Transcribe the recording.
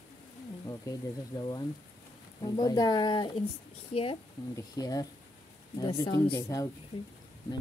Okay, this is the one. How about the in here? And here, The everything they have.